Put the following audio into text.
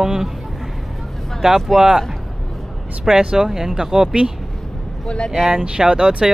Kapwa Espresso, yan, kakopi. Yan, shout out sa'yo.